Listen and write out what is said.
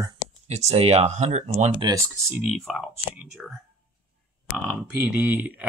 It's a 101 disc CD file changer. PD